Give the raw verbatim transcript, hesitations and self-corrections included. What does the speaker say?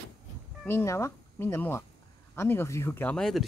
みんなはみんなもう雨が降りよけ雨宿り。